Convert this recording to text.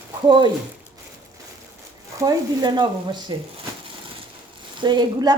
খই খই দিল নববর্ষে। তো এগুলা।